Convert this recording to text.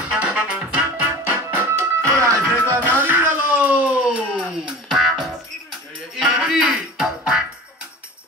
过来，这个哪里来喽？一。